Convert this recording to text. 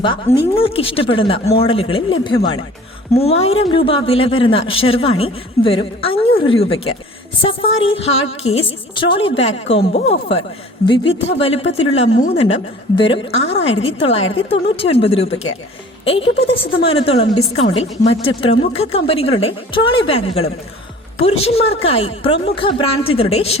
നിങ്ങൾക്കിഷ്ടപ്പെടുന്ന മോഡലുകളിൽ ലഭ്യമാണ്. 3000 രൂപ വില വരുന്ന ഷെർവാണി വെറും 500 രൂപയ്ക്ക്. Safari hard case trolley bag combo offer. വിവിധ വലുപ്പത്തിലുള്ള മൂന്നെണ്ണം വെറും 6999 രൂപയ്ക്ക്. 70 ശതമാനത്തോളം ഡിസ്കൗണ്ടിൽ മറ്റ് പ്രമുഖ കമ്പനികളുടെ ട്രോളി ബാഗുകളും. പുരുഷന്മാർക്കായി പ്രമുഖ ബ്രാൻഡുകളുടെ.